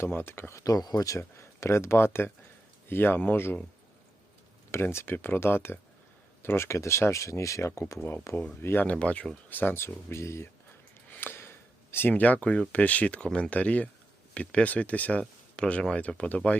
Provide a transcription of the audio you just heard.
Автоматика. Хто хоче придбати, я можу, в принципі, продати трошки дешевше, ніж я купував, бо я не бачу сенсу в її. Всім дякую, пишіть коментарі, підписуйтеся, прожимайте вподобайки.